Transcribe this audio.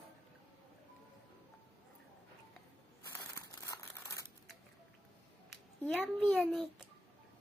Yummy অনেক।